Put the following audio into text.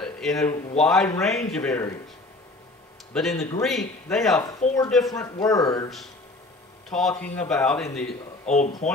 In a wide range of areas. But in the Greek, they have four different words talking about, in the old